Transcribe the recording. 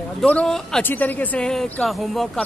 दोनों अच्छी तरीके से का होमवर्क।